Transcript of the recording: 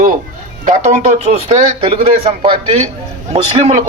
గతంతో చూస్తే తెలుగుదేశం పార్టీ ముస్లింలకు.